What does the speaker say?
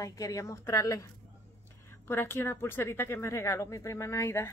Y quería mostrarles por aquí una pulserita que me regaló mi prima Naida.